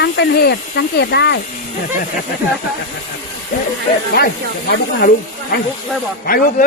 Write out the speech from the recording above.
เป็นเหตุสังเกตได้ ไปพาบุกมาหาลุงไป ไปบุกเลย